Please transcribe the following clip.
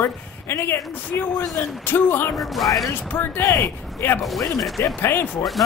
And they're getting fewer than 200 riders per day. Yeah, but wait a minute, they're paying for it. No,